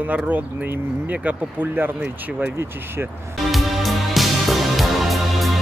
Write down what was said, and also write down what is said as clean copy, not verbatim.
Народный, мега популярный человечище.